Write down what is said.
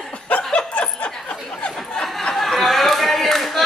Ya veo que ahí está.